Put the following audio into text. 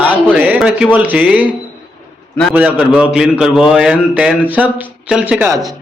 তারপরে কি বলছি না, পূজা করবো, ক্লিন করবো, এন তেন সব চলছে কাজ।